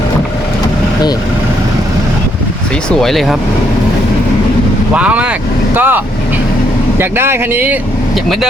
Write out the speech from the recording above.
นี่ สีสวยเลยครับ ว้าวมาก ก็ อยากได้คันนี้เหมือนเดิม.